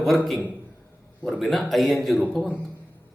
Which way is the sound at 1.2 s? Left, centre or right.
Centre.